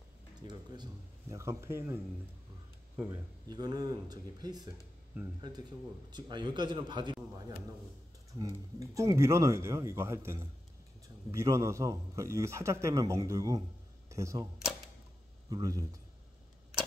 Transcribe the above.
이걸 꿰서. 약간 pain은 있네. 그거 왜요? 이거는 저기 face 할 때 켜고 지금 아 여기까지는 body 많이 안 나오고 꼭 밀어넣어야 돼요. 이거 할 때는. 괜찮네. 밀어넣어서 그러니까 이게 살짝 되면 멍들고 돼서 눌러줘야 돼.